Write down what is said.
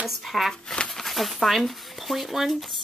This pack of fine point ones.